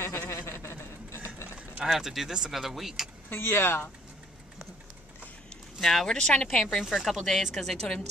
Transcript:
I have to do this another week. Yeah. No, we're just trying to pamper him for a couple days because they told him to